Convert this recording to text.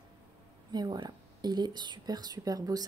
Mais voilà, il est super super beau.